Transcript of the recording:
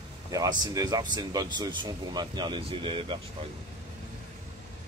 Les racines des arbres, c'est une bonne solution pour maintenir les îles et les berges, par exemple.